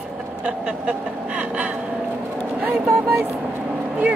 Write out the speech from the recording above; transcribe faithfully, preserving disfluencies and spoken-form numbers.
Hi, Bubba. You're